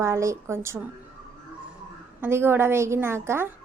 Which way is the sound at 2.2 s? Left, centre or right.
Centre.